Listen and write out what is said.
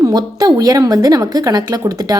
மொத்த உயரம் வந்து நமக்கு கணக்கில் கொடுத்துட்டாங்க.